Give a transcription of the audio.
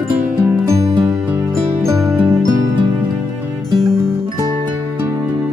(no speech)